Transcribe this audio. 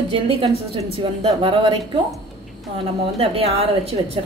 Jelly consistency வர வரைக்கும் நம்ம வந்து அப்படியே ஆற வச்சு வச்சிடலாம்.